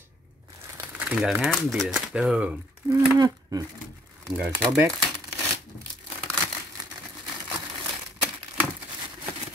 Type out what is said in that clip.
Tinggal ngambil tuh. Tinggal sobek.